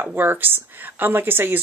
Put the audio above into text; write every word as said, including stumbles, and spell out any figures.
Works. Um, like I said, I used